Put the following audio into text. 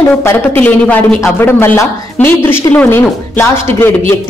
పరపతి లేనివాడిని అవ్వడం వల్ల మీ దృష్టిలో నేను లాస్ట్ గ్రేడ్ వ్యక్తి.